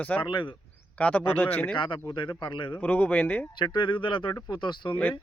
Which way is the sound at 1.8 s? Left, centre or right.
Left.